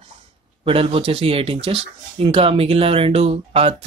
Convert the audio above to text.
వెడల్పు వచ్చేసి 8 ఇంచెస్. ఇంకా మిగిలిన రెండు ఆ